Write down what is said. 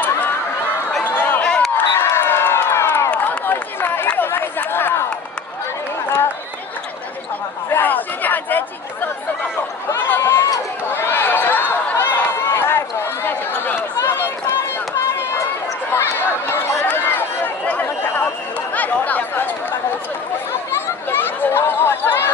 学姐直接进。